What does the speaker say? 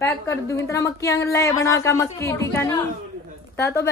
Pack कर दूंगी तेरा मक्कियां ले बना का मक्की, ठीक है नी? ता तो।